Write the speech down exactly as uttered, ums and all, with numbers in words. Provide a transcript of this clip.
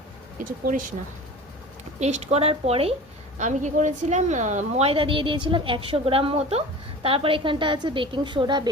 কিছু করিস না। পেস্ট করার পরেই আমি কি করেছিলাম, ময়দা দিয়ে দিয়েছিলাম একশো গ্রাম মতো। তারপর এখানটা আছে বেকিং সোডা।